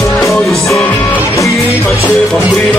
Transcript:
Moju sobu i imat ćemo.